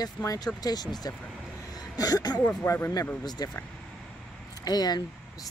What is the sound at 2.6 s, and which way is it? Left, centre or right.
Speech, left.